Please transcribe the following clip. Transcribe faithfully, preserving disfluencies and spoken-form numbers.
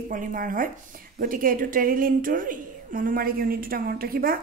Polymer হয়। গতিকে এইটো টেৰিলিনটোৰ মনোমাৰিক ইউনিট দুটা মনত ৰাখিবা।